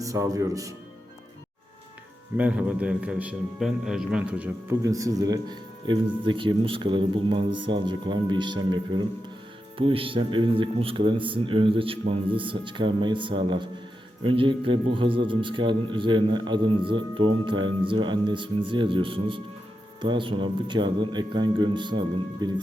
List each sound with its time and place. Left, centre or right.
0.0 s speech: centre
2.4 s a man's voice: centre